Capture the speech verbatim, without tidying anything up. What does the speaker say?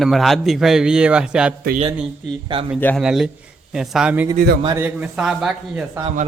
મારા હાર્દિકભાઈ વી એવા છે આજ તો એની તી કામે જહાના લઈ ને સા મેં કીધું, મારે એકને સા બાકી છે, સા મારા.